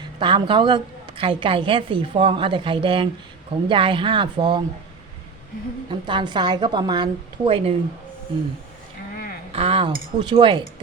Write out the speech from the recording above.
ตามเขาก็ไข่ไก่แค่4 ฟองเอาแต่ไข่แดงของยาย5 ฟอง น้ำตาลทรายก็ประมาณถ้วยหนึ่ง อ้าวผู้ช่วย